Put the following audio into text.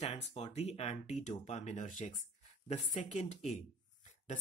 stands for the antidopaminergics. The second A. The